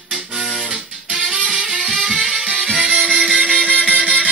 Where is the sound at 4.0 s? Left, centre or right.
Right.